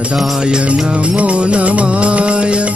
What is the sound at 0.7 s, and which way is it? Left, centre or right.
Music, right.